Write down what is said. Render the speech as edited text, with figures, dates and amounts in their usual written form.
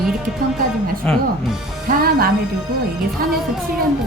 이렇게 평가 좀 하시고 다 마음에 들고 이게 3에서 7년도.